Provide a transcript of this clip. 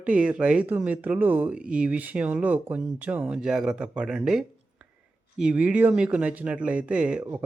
రైతు మిత్రులు ఈ విషయంలో కొంచెం జాగ్రత్త పడండి. ఈ వీడియో మీకు నచ్చినట్లయితే ఒక